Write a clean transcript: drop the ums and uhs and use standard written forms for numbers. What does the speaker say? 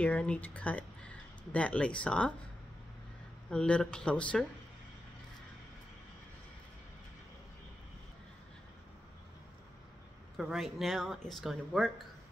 Here I need to cut that lace off a little closer. But right now it's going to work.